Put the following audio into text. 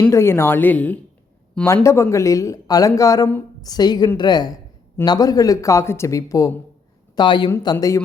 இன்றைய நாளில் மண்டபங்களில் அலங்காரம் செய்கின்ற நபர்களுக்காக ஜெபிப்போம். தாயும் தந்தையும்.